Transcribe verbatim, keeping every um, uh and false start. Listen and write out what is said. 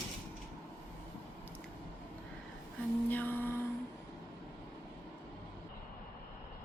안녕.